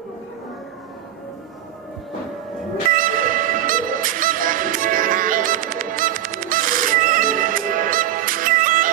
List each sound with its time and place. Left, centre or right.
2.9 s music: right